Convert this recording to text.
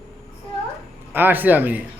আসছি আমি।